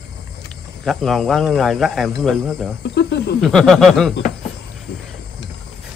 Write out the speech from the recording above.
Rất ngon quá, ngày rất em không đi hết rồi.